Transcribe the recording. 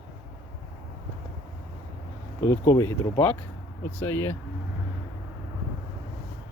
Додатковий гідробак оце є.